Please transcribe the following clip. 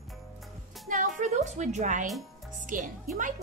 Now, for those with dry skin, you might